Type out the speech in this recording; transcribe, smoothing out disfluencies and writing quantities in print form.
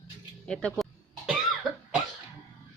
Ito po.